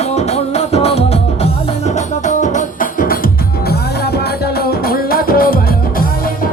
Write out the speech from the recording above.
ముళ్ళ త్రోవలో కాలినడకతో. రాళ్ళ బాటలో ముళ్ళ త్రోవలో.